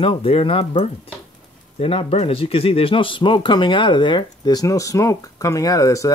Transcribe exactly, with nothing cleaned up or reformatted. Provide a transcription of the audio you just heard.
No, they are not burnt. They're not burnt. As you can see, there's no smoke coming out of there. There's no smoke coming out of there. So